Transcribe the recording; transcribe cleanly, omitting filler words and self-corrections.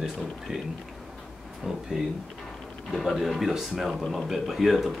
There's no pain. No pain. But there's a bit of smell, but not bad. But here at the